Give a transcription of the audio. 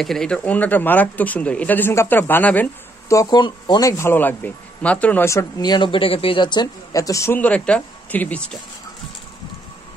দেখেন এটার ওড়নাটা মারাত্মক সুন্দর। এটা যখন আপনারা বানাবেন তখন অনেক ভালো লাগবে। মাত্র 999 টাকা পেয়ে যাচ্ছেন এত সুন্দর একটা থ্রি পিসটা।